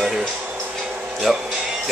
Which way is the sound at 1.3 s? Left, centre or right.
Centre.